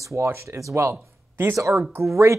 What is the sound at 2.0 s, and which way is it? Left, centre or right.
Speech, right.